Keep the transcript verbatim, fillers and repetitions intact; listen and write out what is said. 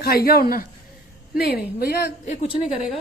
खाई गया ओड़ना। नहीं नहीं भैया, ये कुछ नहीं करेगा।